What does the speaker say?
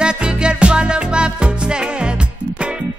That you can follow my footsteps.